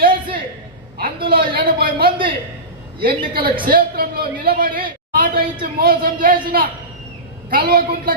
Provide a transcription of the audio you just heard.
చేసి అందులో 80 మంది ఎన్నికల క్షేత్రంలో నిలబడి మాట ఇచ్చి మోసం చేసిన కల్వకుంట్ల.